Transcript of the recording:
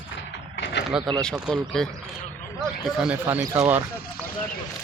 আল্লাহ তাআলা সকলকে এখানে পানি খাওয়ার।